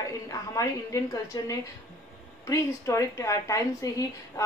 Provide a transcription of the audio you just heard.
हमारे Indian culture ने pre historic time से ही।